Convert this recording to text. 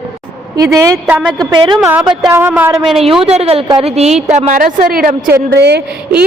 இது தமக்கு பெரும் ஆபத்தாக மாறும் என யூதர்கள் கருதி தம் அரசரிடம் சென்று,